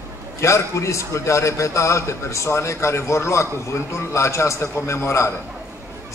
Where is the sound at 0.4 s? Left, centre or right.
Left.